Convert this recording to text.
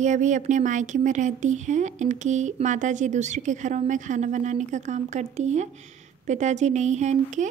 ये अभी अपने मायके में रहती हैं। इनकी माताजी दूसरे के घरों में खाना बनाने का काम करती हैं, पिताजी नहीं हैं इनके।